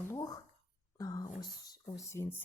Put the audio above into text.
Ось він.